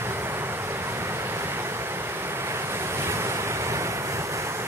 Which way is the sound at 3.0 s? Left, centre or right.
Right.